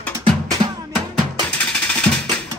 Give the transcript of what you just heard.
Come on, man.